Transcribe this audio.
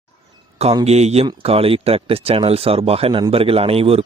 காங்கேயம் காலை tractors channel சார்பாக நண்பர்கள் அனைவருக்கும்.